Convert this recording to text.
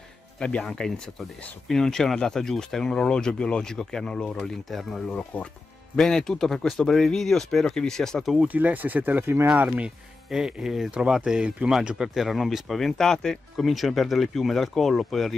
La bianca ha iniziato adesso, quindi non c'è una data giusta, è un orologio biologico che hanno loro all'interno del loro corpo. Bene, è tutto per questo breve video, spero che vi sia stato utile. Se siete alle prime armi e trovate il piumaggio per terra, non vi spaventate, cominciano a perdere le piume dal collo, poi